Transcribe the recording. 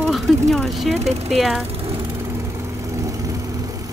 Nhỏ xía tiệt tiệt.